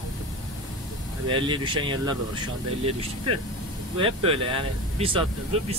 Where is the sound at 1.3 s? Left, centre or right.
Centre.